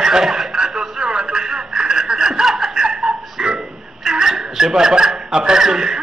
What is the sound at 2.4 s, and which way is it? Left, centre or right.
Snicker, centre.